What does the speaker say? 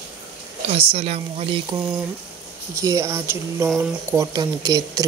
अस्सलामुअलैकुम। ये आज लॉन कॉटन के।